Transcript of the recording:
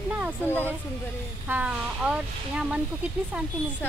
ना सुंदर है। सुंदर है। हाँ, और यहाँ मन को कितनी शांति मिलती।